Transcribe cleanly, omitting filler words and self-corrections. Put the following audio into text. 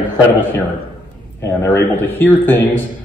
Incredible hearing, and they're able to hear things.